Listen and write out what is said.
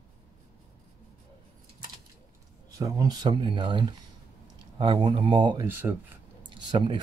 So 179. I want a mortise of 70.